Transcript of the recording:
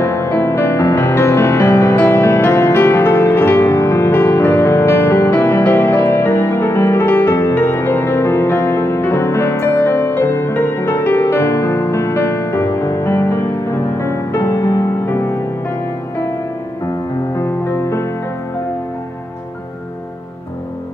(no speech)